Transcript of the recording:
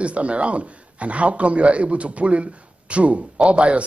This time around? And how come you are able to pull it through all by yourself?